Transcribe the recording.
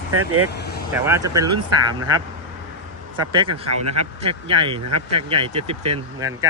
ZX แต่ว่าจะเป็นรุ่น 3 นะครับ สเปคของเขานะครับ แท็กใหญ่นะครับ แท็กใหญ่ 70 เซนเหมือนกัน